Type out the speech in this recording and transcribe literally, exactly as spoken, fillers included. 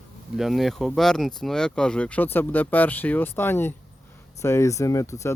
Для них обернеться. Ну, я кажу, якщо це буде перший і останній цієї зими, то це.